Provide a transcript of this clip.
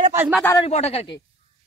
मेरे पास मत आना रिपोर्ट करके।